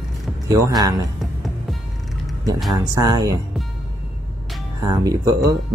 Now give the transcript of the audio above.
Thiếu hàng này, nhận hàng sai này, hàng bị vỡ.